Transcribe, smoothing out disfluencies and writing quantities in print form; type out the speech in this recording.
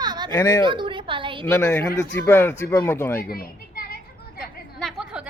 এখানে দূরে পালাই। না না, এখান থেকে চিপার মতো নাই কোনো। না, কোথাও।